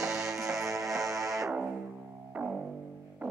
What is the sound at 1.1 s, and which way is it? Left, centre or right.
Music, right.